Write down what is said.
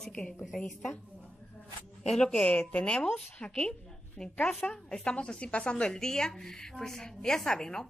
Así que pues ahí está. Es lo que tenemos aquí en casa. Estamos así pasando el día. Pues ya saben, ¿no?